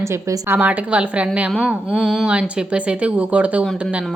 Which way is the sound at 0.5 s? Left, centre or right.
Right.